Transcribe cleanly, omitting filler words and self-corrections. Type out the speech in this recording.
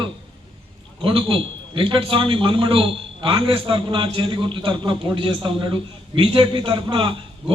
కొడుకు వెంకటస్వామి మన్మడు కాంగ్రెస్ తరఫున చేతి గుర్తు తరఫున పోటీ చేస్తా ఉన్నాడు. బీజేపీ తరఫున.